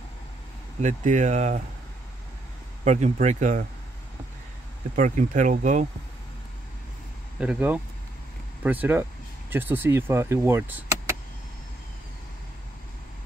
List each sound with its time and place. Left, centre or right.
0.7 s speech: right
2.8 s speech: right
4.9 s speech: right
7.3 s speech: centre